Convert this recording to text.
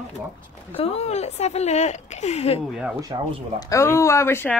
Not locked. Oh, let's have a look. Oh yeah, I wish ours were that clean. Oh, I wish